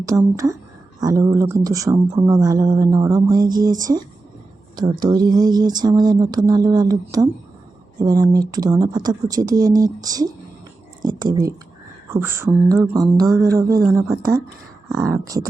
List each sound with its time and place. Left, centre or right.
0.0 s speech: centre
4.8 s speech: centre